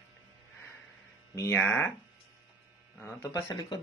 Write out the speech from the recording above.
Mia? Oh, ito pa sa likod.